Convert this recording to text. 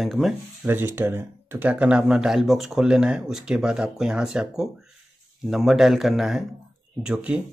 Bank में register है। तो क्या करना है, अपना डायल बॉक्स खोल लेना है। उसके बाद आपको यहाँ से आपको नंबर डायल करना है जो कि।